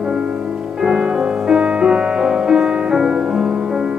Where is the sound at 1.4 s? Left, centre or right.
Centre.